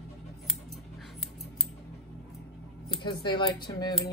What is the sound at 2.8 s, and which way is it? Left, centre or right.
Speech, centre.